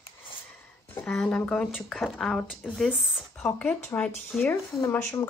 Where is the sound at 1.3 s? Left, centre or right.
Centre.